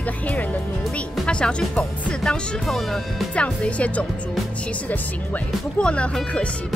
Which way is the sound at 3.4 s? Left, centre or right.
Left.